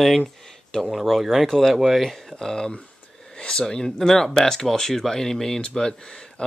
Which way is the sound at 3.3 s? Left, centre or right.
Left.